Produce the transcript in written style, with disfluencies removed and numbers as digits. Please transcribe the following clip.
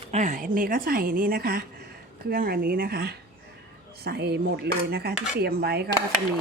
เอ็ดเมย์ก็ใส่นี่นะคะ เครื่องอันนี้นะคะ ใส่หมดเลยนะคะ ที่เตรียมไว้ก็จะมี